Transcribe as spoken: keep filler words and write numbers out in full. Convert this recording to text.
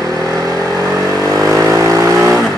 (no speech)